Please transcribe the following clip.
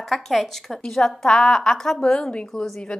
Caquética e já tá acabando, inclusive.